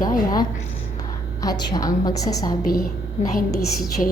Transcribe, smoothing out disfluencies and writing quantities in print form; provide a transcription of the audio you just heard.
Ligaya at siya ang magsasabi na hindi si Jay.